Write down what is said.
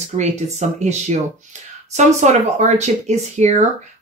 Created some issue. Some sort of hardship is here.